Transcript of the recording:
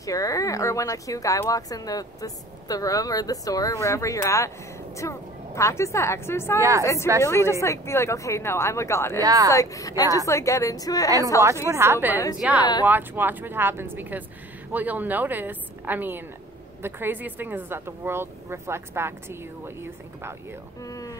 Or when a cute guy walks in the room or the store or wherever you're at, to practice that exercise and to really just like be like, okay, no, I'm a goddess. Like, and just like get into it and watch what happens. Yeah, watch what happens, because what you'll notice, I mean, the craziest thing is that the world reflects back to you what you think about you.